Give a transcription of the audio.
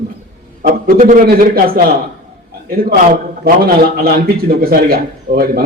ఆ ప్రొద్దుటూరు అనేసరికి కాస్త ఎందుకు ఆ భావన అలా అనిపించింది ఒకసారిగా. అది.